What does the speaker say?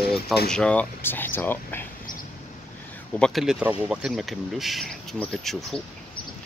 طنجة بصحتها، وباقي les travaux باقي ما كملوش نتوما كتشوفوا.